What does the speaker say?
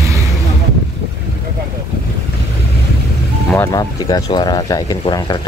Mohon maaf jika suara Cak Ikin kurang terdengar.